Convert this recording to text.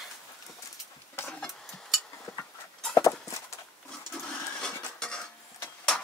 (no speech)